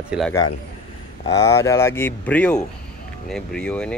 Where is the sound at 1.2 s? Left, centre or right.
Centre.